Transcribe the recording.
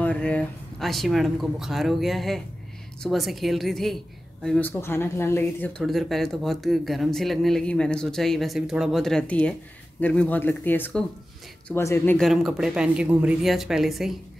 और आशी मैडम को बुखार हो गया है, सुबह से खेल रही थी। अभी मैं उसको खाना खिलाने लगी थी जब थोड़ी देर पहले, तो बहुत गर्म सी लगने लगी। मैंने सोचा ये वैसे भी थोड़ा बहुत रहती है, गर्मी बहुत लगती है इसको। सुबह से इतने गर्म कपड़े पहन के घूम रही थी आज पहले से ही।